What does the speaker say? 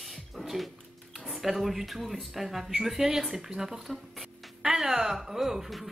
Ok, c'est pas drôle du tout, mais c'est pas grave. Je me fais rire, c'est le plus important. Alors, oh,